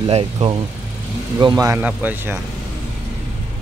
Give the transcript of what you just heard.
Light kung gumana pa siya.